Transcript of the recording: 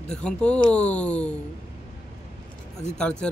ଦେଖନ୍ତୁ, ଆଜି ତାଳଚେର।